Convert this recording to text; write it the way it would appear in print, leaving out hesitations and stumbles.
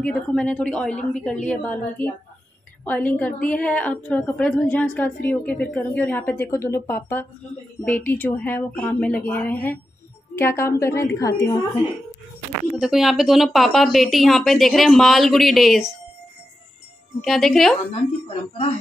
ये देखो मैंने थोड़ी ऑयलिंग भी कर ली है, बालों की ऑयलिंग कर दी है। अब थोड़ा कपड़े धुल जाएँ, उसके बाद फ्री होके फिर करूँगी। और यहाँ पे देखो दोनों पापा बेटी जो है वो काम में लगे हुए हैं। क्या काम कर रहे हैं दिखाती हूँ आपको। तो देखो यहाँ पे दोनों पापा बेटी यहाँ पे देख रहे हैं मालगुडी डेज। क्या देख रहे हो?